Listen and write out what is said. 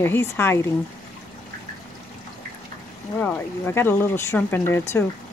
He's hiding. Where are you? I got a little shrimp in there too.